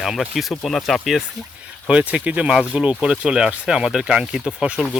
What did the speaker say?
আমরা কিছু পোনা চাপিয়েছি, হয়েছে কি যে মাছগুলো উপরে চলে আসছে, আমাদের কাঙ্ক্ষিত ফসলগুলো।